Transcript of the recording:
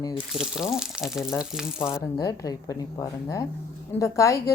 வச்சுருக்குறோம். அது எல்லாத்தையும் பாருங்கள், ட்ரை பண்ணி பாருங்கள். இந்த காய்கறி.